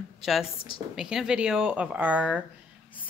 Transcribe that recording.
Just making a video of our